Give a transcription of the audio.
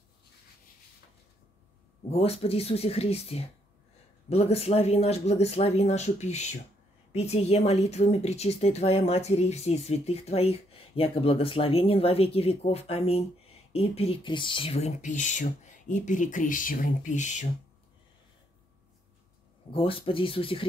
Господи Иисусе Христе, благослови нашу пищу, питие молитвами Пречистой Твоей Матери и всех святых Твоих, яко благословенен во веки веков. Аминь. И перекрещиваем пищу, и перекрещиваем пищу. Господи Иисусе Христе,